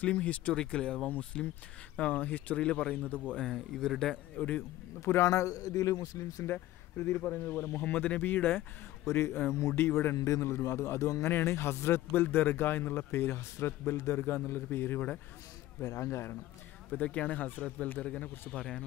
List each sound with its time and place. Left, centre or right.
0.0 s speech: left
3.3 s speech: centre
4.4 s speech: left
5.0 s speech: left
6.4 s speech: left
9.5 s a man's voice: left
10.1 s speech: left
10.4 s a man's voice: left
12.2 s speech: left
15.8 s a man's voice: left
16.9 s speech: left